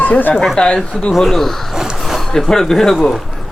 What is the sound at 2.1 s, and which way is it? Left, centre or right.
Speech, centre.